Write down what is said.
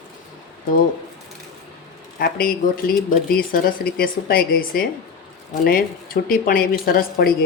તો આપણી ગોઠલી બધી સરસ રીતે સુકાઈ ગઈ છે અને છૂટી પણ એવી સરસ પડી ગઈ.